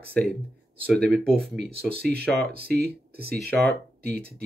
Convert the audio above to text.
same. So they would both meet. So C sharp, C to C sharp, D to D.